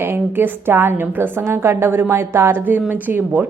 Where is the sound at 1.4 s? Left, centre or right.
Right.